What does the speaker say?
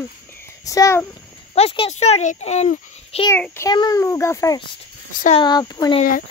So let's get started. And here, Cameron will go first. So I'll point it at.